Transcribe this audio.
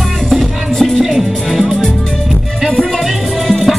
Everybody.